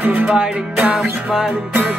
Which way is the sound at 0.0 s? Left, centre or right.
Right.